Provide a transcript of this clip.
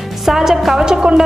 సహజ కవచకుండ.